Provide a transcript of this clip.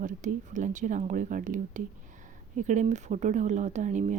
वरती फुलांची रांगोळी काढली होती. इकडे मी फोटो ठेवला होता आणि मी.